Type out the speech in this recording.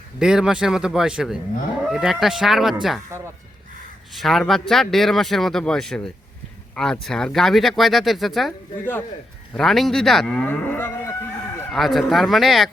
1.5 মাসের মতো বয়স হবে। এটা একটা ষাঁড় বাচ্চা। ষাঁড় বাচ্চা, 1.5 মাসের মতো বয়স হবে। আচ্ছা, আর গাভীটা কয় দাঁতের চাচা? রানিং দুই দাঁত। আচ্ছা, তার মানে।